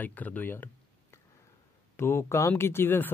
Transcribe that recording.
Like कर दो यार। तो काम की चीज़ें।